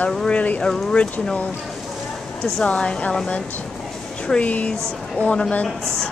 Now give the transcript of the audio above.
A really original design element. Trees, ornaments.